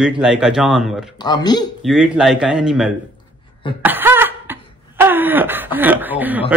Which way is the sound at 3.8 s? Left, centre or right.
Centre.